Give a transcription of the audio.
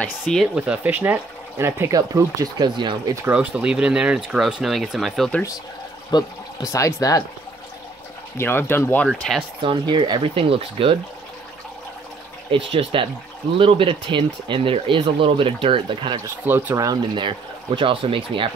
I see it with a fishnet, and I pick up poop just because, you know, it's gross to leave it in there, and it's gross knowing it's in my filters. But besides that, you know, I've done water tests on here. Everything looks good. It's just that little bit of tint, and there is a little bit of dirt that kind of just floats around in there, which also makes me